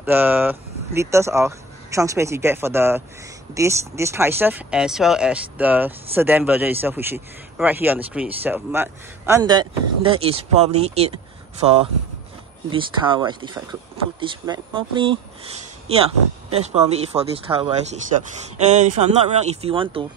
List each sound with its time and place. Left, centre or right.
0.0 s speech: centre
12.6 s speech: centre